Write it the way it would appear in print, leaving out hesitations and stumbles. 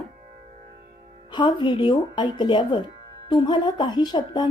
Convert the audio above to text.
हा व्हिडिओ ऐकल्यावर तुम्हाला काही शब्दांचे.